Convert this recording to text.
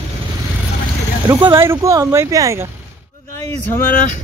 रुको भाई रुको, हम वहीं पे आएगा। तो गाइस हमारा।